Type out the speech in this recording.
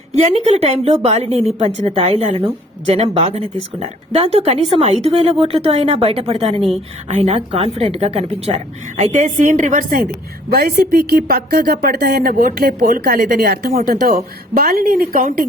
ఎన్నికల టైంలో బాలినేని పంచిన తాయిలాలను జనం బాగానే తీసుకున్నారు. దాంతో కనీసం 5,000 ఓట్లతో అయినా బయటపడతానని ఆయన కాన్ఫిడెంట్ గా కనిపించారు. అయితే సీన్ రివర్స్ అయింది. వైసీపీకి పక్కాగా పడతాయన్న ఓట్లే పోల్ కాలేదని అర్థమవడంతో బాలినేని కౌంటింగ్.